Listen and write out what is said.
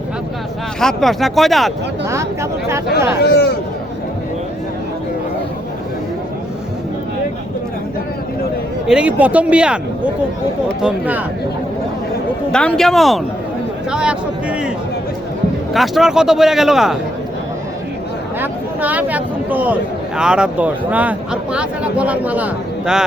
7 মাস না? কয় দাঁত? এটা কি প্রথম বিয়ান? প্রথম বিয়ান। দাম কেমন? 130। কাস্টমার কত বলে গেল গা? 108, 110। 8 আর 10 না? আর 5 একটা গলার মালা। তাই।